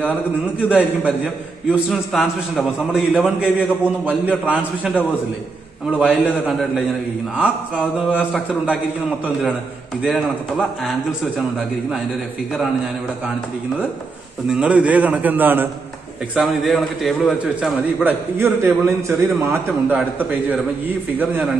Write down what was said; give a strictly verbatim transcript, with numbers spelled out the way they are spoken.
അതൊക്കെ നിങ്ങൾക്ക് ഇതായിരിക്കും പരിചയം. Used in transmission towers. നമ്മൾ Eleven K V ഒക്കെ പോകുന്ന വലിയ ട്രാൻസ്മിഷൻ ടവേഴ്സ് ഇല്ലേ, നമ്മൾ വയലിലൊക്കെ കണ്ടിട്ടില്ല ഇങ്ങനെ ഇരിക്കുന്ന ആ സ്ട്രക്ചർ ഉണ്ടാക്കിയിരിക്കുന്ന മൊത്തം എന്തിനാണ്? ഇതേ കണക്കത്തുള്ള ആംഗിൾസ് വെച്ചാണ് ഉണ്ടാക്കിയിരിക്കുന്നത്. അതിന്റെ ഒരു ഫിഗറാണ് ഞാനിവിടെ കാണിച്ചിരിക്കുന്നത്. അപ്പൊ നിങ്ങൾ ഇതേ കണക്ക് എന്താണ് എക്സാമിന് ഇതേ കണക്ക് ടേബിൾ വരച്ച് വെച്ചാൽ മതി. ഇവിടെ ഈ ഒരു ടേബിളിന് ചെറിയൊരു മാറ്റമുണ്ട്. അടുത്ത പേജ് വരുമ്പോൾ ഈ ഫിഗർ ഞാൻ.